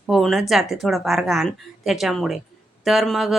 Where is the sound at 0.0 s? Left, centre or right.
Centre.